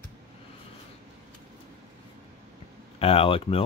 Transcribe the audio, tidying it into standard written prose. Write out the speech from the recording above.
Alec Mills.